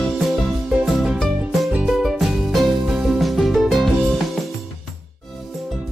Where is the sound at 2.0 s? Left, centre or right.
Centre.